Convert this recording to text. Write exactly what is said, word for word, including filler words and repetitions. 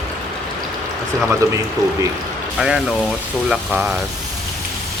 Kasi nga madumi yung tubig. Ayan o, so lakas.